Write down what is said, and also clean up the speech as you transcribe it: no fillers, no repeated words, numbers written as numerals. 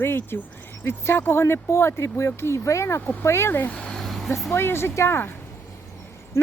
Від всякого непотрібу, який ви накопили за своє життя.